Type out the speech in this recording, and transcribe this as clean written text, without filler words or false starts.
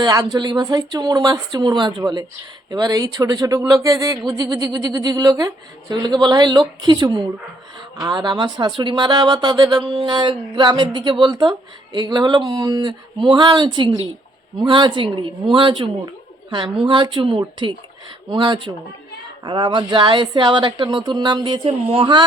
আঞ্চলিক ভাষায় চুমুর মাছ, চুমুর মাছ বলে। এবার এই ছোটো ছোটোগুলোকে যে গুজি গুজি গুজি গুজিগুলোকে, সেগুলোকে বলা হয় লক্ষ্মী চুমুর। আর আমার শাশুড়ি মারা আবার তাদের গ্রামের দিকে বলতো এগুলো হলো মুহাল চিংড়ি, মুহাল চিংড়ি, মুহা চুমুর। হ্যাঁ, মুহা চুমুর, ঠিক, মুহা চুমুর। আর আমার যা এসে আবার একটা নতুন নাম দিয়েছে মহা।